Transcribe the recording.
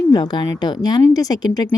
വ്ളോഗാണ് കേട്ടോ. ഞാൻ എന്റെ സെക്കൻഡ്.